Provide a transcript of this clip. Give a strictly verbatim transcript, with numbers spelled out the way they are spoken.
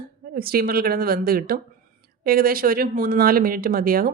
സ്റ്റീമറിൽ കിടന്ന് വെന്ത് കിട്ടും. ഏകദേശം ഒരു മൂന്ന് നാല് മിനിറ്റ് മതിയാകും.